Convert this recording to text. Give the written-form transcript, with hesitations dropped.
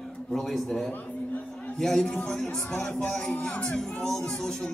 Release that. Yeah, you can find it on Spotify, YouTube, all the social.